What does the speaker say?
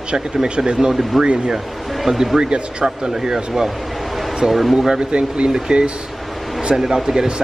Check it to make sure there's no debris in here, because debris gets trapped under here as well. So remove everything, clean the case, send it out to get it.